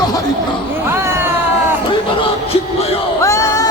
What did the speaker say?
하리까? 얼마나 기뻐요.